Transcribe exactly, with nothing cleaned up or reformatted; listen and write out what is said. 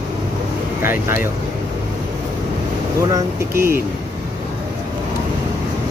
Kain tayo. Unang tikim.